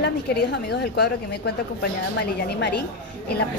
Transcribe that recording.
Hola mis queridos amigos del cuadro, aquí me encuentro acompañada de Malillany Marín en la